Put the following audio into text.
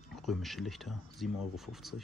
Römische Lichter, 7,50 Euro.